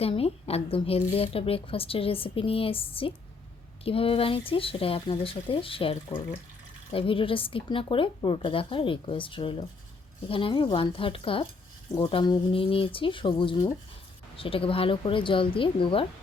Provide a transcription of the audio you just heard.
আমি একদম হেলদি একটা ব্রেকফাস্টের রেসিপি নিয়ে এসেছি। কীভাবে বানিয়েছি সেটাই আপনাদের সাথে শেয়ার করব। তাই ভিডিওটা স্কিপ না করে পুরোটা দেখার রিকোয়েস্ট রইল। এখানে আমি 1/3 কাপ গোটা মুগ নিয়ে নিয়েছি, সবুজ মুগ। সেটাকে ভালো করে জল দিয়ে দুবার